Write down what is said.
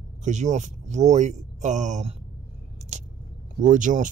Because you and Roy Jones.